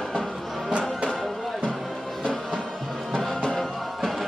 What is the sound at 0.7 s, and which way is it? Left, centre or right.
Music, right.